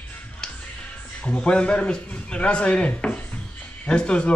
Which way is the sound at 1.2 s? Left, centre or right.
Centre.